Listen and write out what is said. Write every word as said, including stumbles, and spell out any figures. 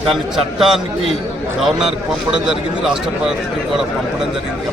కానీ చట్టానికి గవర్నర్కి పంపడం జరిగింది, రాష్ట్రపతికి కూడా పంపడం జరిగింది.